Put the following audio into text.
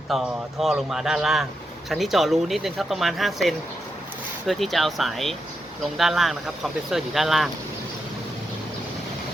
ต่อท่อลงมาด้านล่าง คันนี้เจาะรูนิดนึงครับประมาณ 5 เซน เพื่อที่จะเอาสายลงด้านล่างนะครับ คอมเพรสเซอร์อยู่ด้านล่าง